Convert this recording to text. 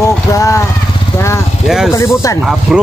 Sa kalibutan. Approve.